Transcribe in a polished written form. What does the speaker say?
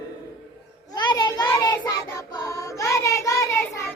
गरे गरे सा ध प, गरे गरे सा.